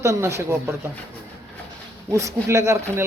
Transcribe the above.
तणनाशक वापरता? ऊस कुठल्या कारखान्याला?